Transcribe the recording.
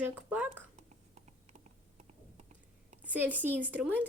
Джетпак. Це всі інструменти.